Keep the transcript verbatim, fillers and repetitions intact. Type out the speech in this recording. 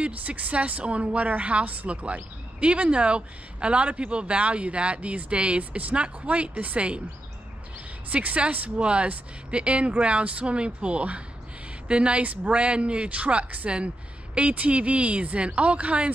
Success on what our house looked like. Even though a lot of people value that these days, it's not quite the same. Success was the in-ground swimming pool, the nice brand new trucks and A T Vs and all kinds.